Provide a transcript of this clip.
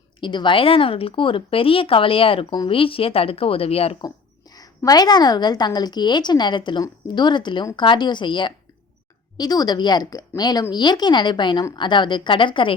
இது வயதானவர்களுக்கு ஒரு பெரிய கவலையாக இருக்கும். வீழ்ச்சியை தடுக்க உதவியாக இருக்கும். வயதானவர்கள் தங்களுக்கு ஏற்ற நேரத்திலும் தூரத்திலும் கார்டியோ செய்ய இது உதவியாக இருக்குது. மேலும் இயற்கை நடைப்பயணம், அதாவது கடற்கரை.